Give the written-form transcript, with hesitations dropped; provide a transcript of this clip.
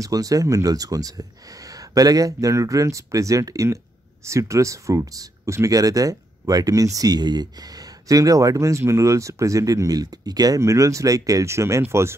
कौन से है, मिनरल्स कौन से है। पहला क्या है, the nutrients present in citrus fruits, उसमें क्या रहता है, विटामिन सी है ये। सेकंड क्या, vitamin minerals present in milk, ये क्या है, minerals like calcium and phosphorus.